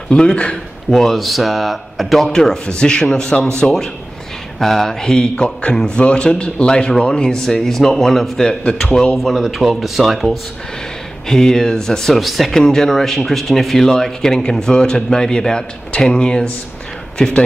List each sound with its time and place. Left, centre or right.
0.1 s speech: left
0.8 s speech: centre
2.3 s speech: centre
9.1 s speech: centre
11.2 s speech: centre